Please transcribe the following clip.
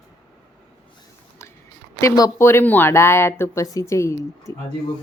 તે બપોરે મોડા આયા તો પછી જઈ રીતે. આજે.